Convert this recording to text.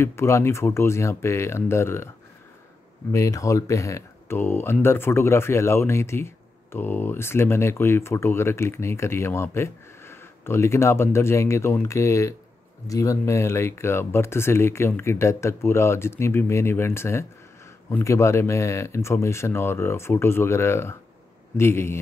पुरानी फ़ोटोज़ यहाँ पे अंदर मेन हॉल पे हैं, तो अंदर फ़ोटोग्राफी अलाउ नहीं थी, तो इसलिए मैंने कोई फ़ोटो वगैरह क्लिक नहीं करी है वहाँ पे। तो लेकिन आप अंदर जाएंगे तो उनके जीवन में लाइक बर्थ से लेके उनकी डेथ तक पूरा जितनी भी मेन इवेंट्स हैं उनके बारे में इंफॉर्मेशन और फ़ोटोज़ वगैरह दी गई हैं।